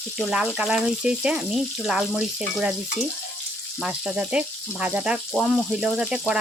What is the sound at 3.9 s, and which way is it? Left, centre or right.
Speech, centre.